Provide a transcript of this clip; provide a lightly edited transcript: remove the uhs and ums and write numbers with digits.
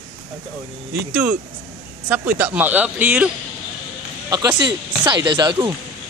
Itu siapa tak mark lah player tu? Aku rasa Sai tak silap aku.